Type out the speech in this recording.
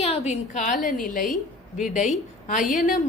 இந்தியாவின் காலநிலை. விடை அயன.